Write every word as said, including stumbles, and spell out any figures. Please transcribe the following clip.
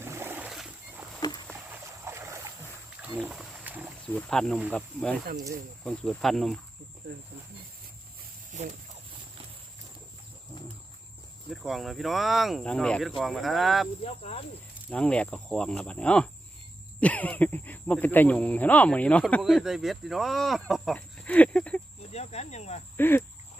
นี่สูตรพันนมครับเมือง ทำนี้เลย คนสูตรพันนม เวียดของนะพี่น้อง ล้างแหลก เวียดของนะครับ หลังแหลกก็คลองแล้วบัดนี้เอ้า มันเป็นตะหยงเนาะมื้อนี้เนาะ คนบ่เคยใส่เบ็ดดิเนาะ สูตรเดียวกันยังวะ